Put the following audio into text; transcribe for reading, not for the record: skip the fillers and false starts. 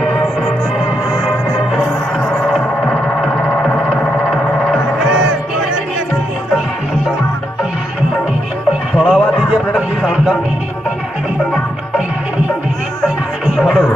थोड़ा आवाज दीजिए ऑपरेटर जी साउंड का। हेलो।